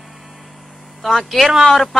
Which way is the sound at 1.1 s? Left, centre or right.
Centre.